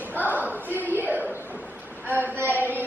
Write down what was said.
Oh, to you. A very